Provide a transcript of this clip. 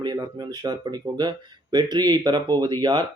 எல்லாருக்குமே வந்து ஷேர் பண்ணிக்கோங்க. வெற்றியை பெறப்போவது யார்?